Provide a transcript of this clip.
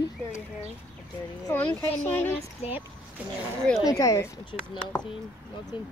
Dirty Harry. Dirty Harry. Banana split. Really? Which is melting. Melting.